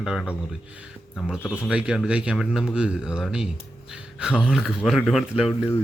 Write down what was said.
വേണ്ടെന്ന് പറയും. നമ്മൾ ഇത്ര ദിവസം കഴിക്കാണ്ട് കഴിക്കാൻ പറ്റുന്ന നമുക്ക്. അതാണീ ആൾക്ക് പറഞ്ഞിട്ട് മനസ്സിലാവില്ലത്.